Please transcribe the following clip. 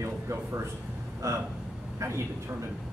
You'll go first. How do you determine